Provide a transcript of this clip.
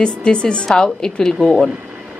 This is how it will go on.